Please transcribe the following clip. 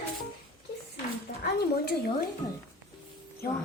하겠습니다. 아니, 먼저 여행을.